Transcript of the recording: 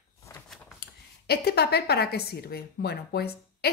¿Este papel para qué sirve? Bueno, pues